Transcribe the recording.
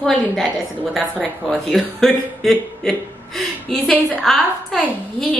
Call him that. I said, well, that's what I call him. He says after him.